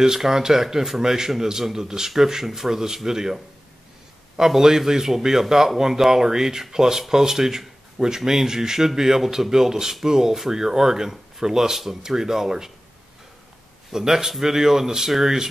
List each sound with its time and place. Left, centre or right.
0.0 s speech: centre
4.4 s speech: centre
13.9 s speech: centre